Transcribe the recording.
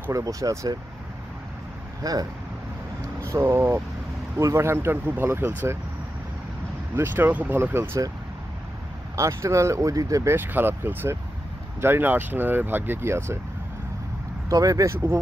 করে বসে আছে। হ্যাঁ, সো উলভারহ্যাম্পটন খুব ভালো খেলছে, লিস্টারও খুব ভালো খেলছে, আর্সেনাল ওই দিক দিয়ে বেশ খারাপ খেলছে। জানি না আর্সেনালের ভাগ্যে কি আছে, তবে বেশ।